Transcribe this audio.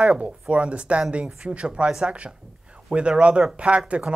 For understanding future price action, with a rather packed economic.